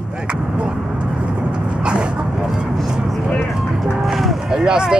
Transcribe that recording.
Hey, you gotta stay.